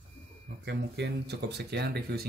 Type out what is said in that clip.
Oke, mungkin cukup sekian review.